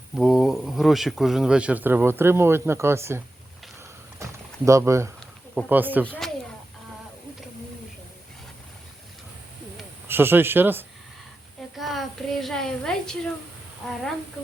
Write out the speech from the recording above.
Бо гроші кожен вечір треба отримувати на касі, даби попасти в. Приїжджає, а утром уїжджає. Що ще раз? Яка приїжджає вечором, а ранком.